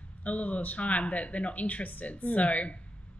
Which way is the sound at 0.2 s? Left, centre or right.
Left.